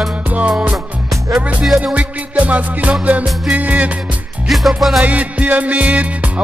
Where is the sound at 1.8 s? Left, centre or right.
Right.